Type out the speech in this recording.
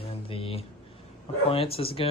And the appliances go.